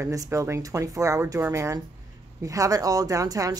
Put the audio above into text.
In this building, 24-hour doorman. You have it all downtown.